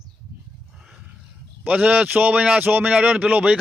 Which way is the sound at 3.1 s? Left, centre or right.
Right.